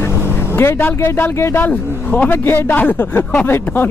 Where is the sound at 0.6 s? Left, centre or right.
Left.